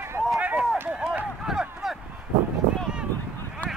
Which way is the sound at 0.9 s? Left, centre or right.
Centre.